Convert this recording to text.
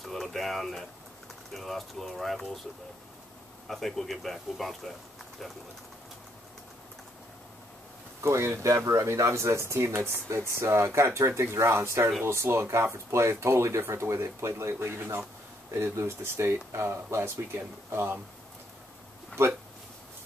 A little down that lost to little rivals, but I think we'll get back. We'll bounce back, definitely. Going into Denver, I mean, obviously that's a team that's kind of turned things around. Started a little slow in conference play, totally different the way they've played lately, even though they did lose to State last weekend. But